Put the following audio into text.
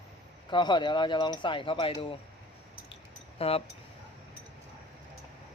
ก็เดี๋ยวเราจะลองใส่เข้าไปดู นะครับ